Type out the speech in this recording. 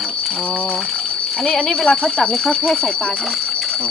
อ๋อ อันนี้เวลาเขาจับนี่เขาแค่ใส่ปลาใช่ไหม